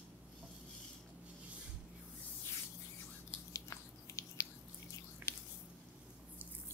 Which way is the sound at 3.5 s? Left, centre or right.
Left.